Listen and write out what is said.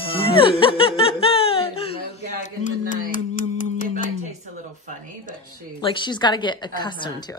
There's no gag in the night. It might taste a little funny, but she's... Like, she's got to get accustomed to